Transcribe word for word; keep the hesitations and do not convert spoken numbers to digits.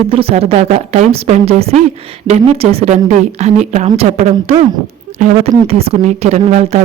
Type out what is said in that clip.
ఇద్దరు సరదాగా time spend చేసి డిన్నర్ చేసి రండి అని రామ్ చెప్పడంతో రేవతిని తీసుకుని కిరణ్ వెళ్తాడు.